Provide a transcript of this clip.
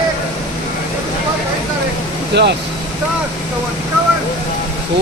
50। 50, 51, 51।